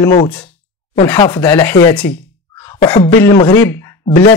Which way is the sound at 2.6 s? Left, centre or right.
Centre.